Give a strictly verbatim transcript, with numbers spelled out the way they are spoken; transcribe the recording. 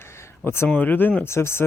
От самою людиною це все.